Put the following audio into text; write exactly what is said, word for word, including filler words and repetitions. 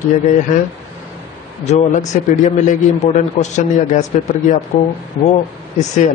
किए गए हैं। जो अलग से P D F मिलेगी इंपॉर्टेंट क्वेश्चन या गैस पेपर की आपको, वो इससे।